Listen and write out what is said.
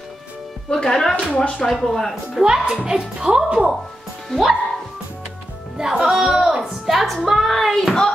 Look, I don't have to wash my bowl out. It's what? It's purple. What? That was yours. That's mine.